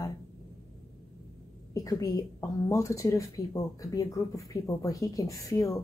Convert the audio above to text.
It could be a multitude of people, could be a group of people, but he can feel.